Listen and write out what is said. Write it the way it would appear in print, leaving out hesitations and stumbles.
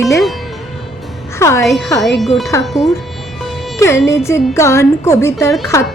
হায় হায় গো ঠাকুর, কেন যে গান কবিতার খাতা।